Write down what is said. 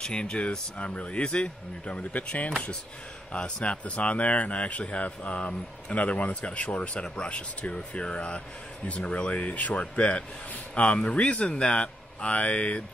Changes really easy. When you're done with your bit change, just snap this on there. And I actually have another one that's got a shorter set of brushes too if you're using a really short bit. The reason that I